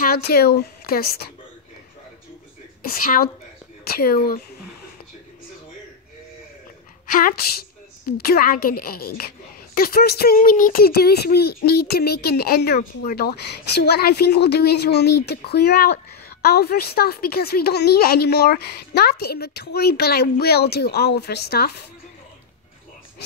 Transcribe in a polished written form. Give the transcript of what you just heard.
How to hatch dragon egg. The first thing we need to do is we need to make an ender portal. So what I think we'll do is we'll need to clear out all of our stuff because we don't need it anymore. Not the inventory, but I will do all of our stuff.